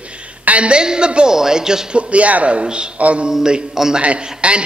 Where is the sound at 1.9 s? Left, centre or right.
Right.